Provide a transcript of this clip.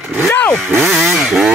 Go!